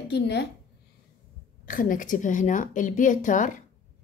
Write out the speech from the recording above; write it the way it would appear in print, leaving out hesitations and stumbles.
قلنا خلنا نكتبها هنا، ال better.